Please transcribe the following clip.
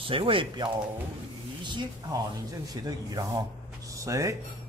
谁会表于心？哈，你这个写这个语了哈，谁？